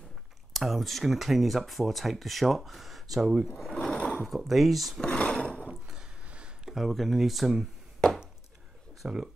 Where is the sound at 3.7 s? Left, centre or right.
Centre.